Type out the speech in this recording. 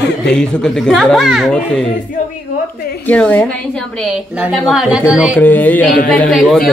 Te hizo que te creciera bigote. Creció bigote. Quiero ver. Cállense, hombre. No estamos hablando no cree ella que tiene bigote.